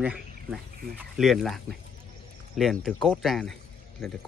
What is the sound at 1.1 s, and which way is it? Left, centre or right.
Speech, centre.